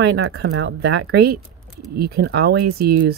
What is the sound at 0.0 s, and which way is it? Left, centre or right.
Speech, right.